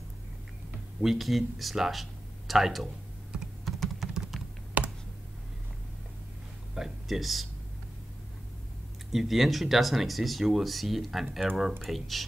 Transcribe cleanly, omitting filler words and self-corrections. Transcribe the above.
wiki slash title, like this. If the entry doesn't exist, you will see an error page.